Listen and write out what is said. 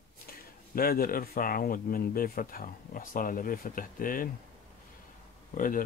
لا أقدر ارفع عمود من B فتحة واحصل على B فتحتين، وأقدر.